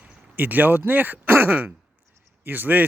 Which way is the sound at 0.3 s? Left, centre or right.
Right.